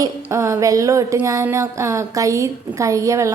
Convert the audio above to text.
വെള്ളമിട്ട് ഞാൻ കൈ കഴുകിയ വെള്ളം.